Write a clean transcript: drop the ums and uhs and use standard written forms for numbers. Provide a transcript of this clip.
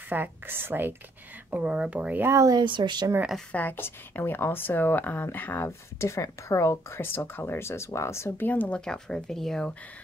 Effects like Aurora Borealis or Shimmer Effect, and we also have different pearl crystal colors as well. So be on the lookout for a video.